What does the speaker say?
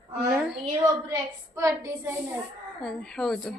ನೀವೊಬ್ರು expert designer. ಹೌದು.